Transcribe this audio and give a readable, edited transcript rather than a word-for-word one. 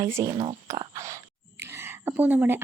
ചെയ്ത് നോക്കുക. അപ്പോൾ നമ്മുടെ